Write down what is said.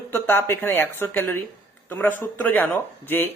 তাপ এখানে 100 ক্যালোরি। তোমরা সূত্র জানো যে